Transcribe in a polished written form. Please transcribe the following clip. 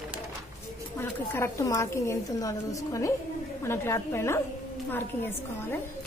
మనకు correct marking ఎంత ఉందో అది చూసుకొని మన క్లాత్ పైన మార్కింగ్ వేసుకోవాలి.